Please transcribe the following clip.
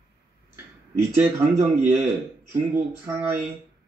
일제강점기에 중국 상하이